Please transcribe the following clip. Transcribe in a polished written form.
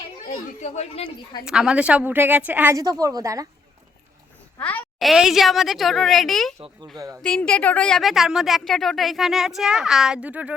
আমাদের সব উঠে গেছে। হ্যাঁ, জুতো পরবো, দাঁড়া। এই যে আমাদের টোটো রেডি, তিনটে টোটো যাবে, তার মধ্যে একটা টোটো এখানে আছে আর দুটো টোটো।